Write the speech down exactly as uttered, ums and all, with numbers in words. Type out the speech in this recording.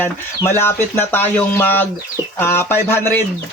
Malapit na tayong mag ah, five hundred.